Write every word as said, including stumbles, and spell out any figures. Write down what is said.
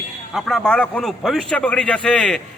આપણા બાળકોનું ભવિષ્ય બગડી જશે.